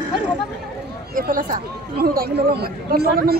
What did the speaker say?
এইফালে চা, অলপমান।